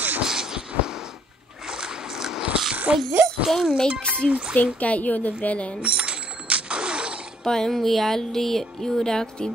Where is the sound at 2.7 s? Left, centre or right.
Right.